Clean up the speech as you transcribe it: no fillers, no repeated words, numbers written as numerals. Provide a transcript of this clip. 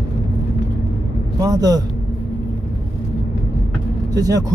妈的，这真。